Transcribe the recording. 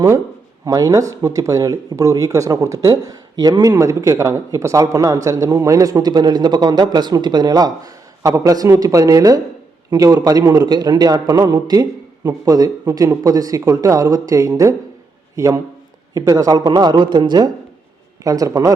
Minus 117 இப்படி ஒரு ஈக்குவேஷனை கொடுத்துட்டு எம்மின் மதிப்பு கேட்குறாங்க. இப்போ சால்வ் பண்ண ஆன்சர் இந்த மைனஸ் 117 இந்த பக்கம் வந்தால் ப்ளஸ் 117ஆ? அப்போ ப்ளஸ் 117 இங்கே ஒரு 13 இருக்குது, ரெண்டையும் ஆட் பண்ணால் 130. 130 is equal to 65 M. இப்போ இதை சால்வ் பண்ணால் 65 கேன்சல் பண்ணால்.